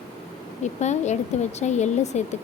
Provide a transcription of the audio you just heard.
இப்போ எடுத்து வச்ச எள்ளு சேர்த்து.